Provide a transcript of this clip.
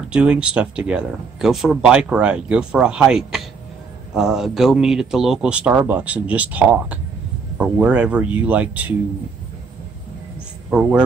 Doing stuff together. Go for a bike ride, go for a hike, go meet at the local Starbucks and just talk, or wherever you like to, or wherever.